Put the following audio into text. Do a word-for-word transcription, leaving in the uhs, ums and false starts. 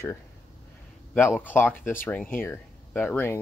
That will clock this ring here. That ring.